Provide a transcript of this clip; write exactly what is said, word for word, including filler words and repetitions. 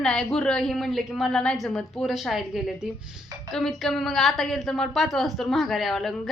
नाही गुरं ही म्हणले की मला नाही जमत, पोरं शाळेत गेले ती. कमीत कमी मग आता गेलं तर मला पाच वाजता तर माघारी यावं लागेल.